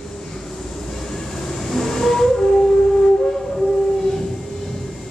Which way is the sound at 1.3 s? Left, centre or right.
Centre.